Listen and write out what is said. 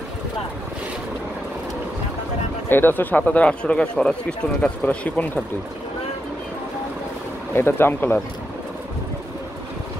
এটা হচ্ছে 7800 টাকা, সরাসরি স্টোনের কাজ করা শিপন খাদ্য। এটা জাম কালার।